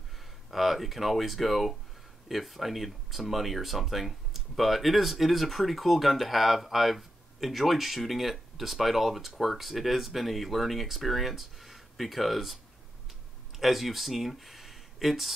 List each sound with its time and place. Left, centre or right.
0.5 s speech: centre
13.6 s speech: centre